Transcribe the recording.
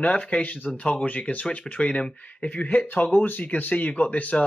Notifications and toggles, you can switch between them. If you hit toggles, you can see you've got this